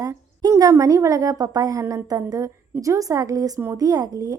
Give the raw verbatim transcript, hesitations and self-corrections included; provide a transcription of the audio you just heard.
ಹಿಂಗೆ ಮನೆ ಒಳಗೆ ಪಪ್ಪಾಯ ಹಣ್ಣನ್ನು ತಂದು ಜ್ಯೂಸ್ ಆಗಲಿ, ಸ್ಮೂದಿ ಆಗಲಿ.